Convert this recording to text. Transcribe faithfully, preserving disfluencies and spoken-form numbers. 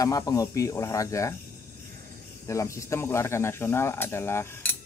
Sama penghobi olahraga dalam sistem keolahragaan nasional adalah.